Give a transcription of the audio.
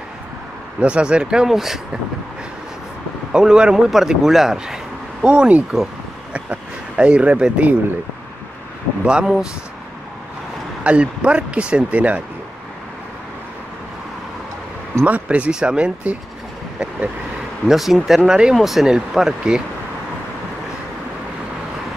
Nos acercamos a un lugar muy particular, único e irrepetible. Vamos al Parque Centenario. Más precisamente, nos internaremos en el parque.